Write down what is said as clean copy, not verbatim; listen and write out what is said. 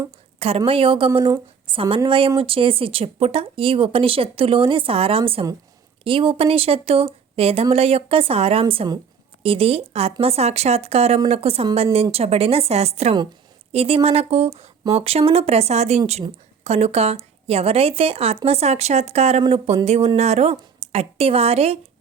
కర్మయోగమును సమన్వయము చేసి చెప్పుట ఈ ఉపనిషత్తులోని సారాంశము. ఈ ఉపనిషత్తు వేదముల యొక్క సారాంశము. ఇది ఆత్మసాక్షాత్కారమునకు సంబంధించబడిన శాస్త్రము. ఇది మనకు మోక్షమును ప్రసాదించును. కనుక ఎవరైతే ఆత్మసాక్షాత్కారమును పొంది ఉన్నారో అట్టివారే.